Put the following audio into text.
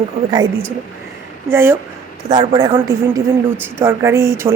কবে খাইয়ে দিয়েছিল। যাই হোক, তো তারপরে এখন টিফিন লুচি তরকারি ছোলা।